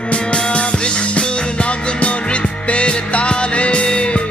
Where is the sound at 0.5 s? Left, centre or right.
Left.